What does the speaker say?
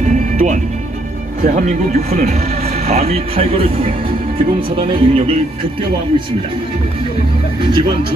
또한 대한민국 육군은 아미 타이거를 통해 기동사단의 능력을 극대화하고 있습니다. 기반.